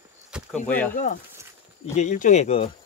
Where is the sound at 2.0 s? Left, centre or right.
Left.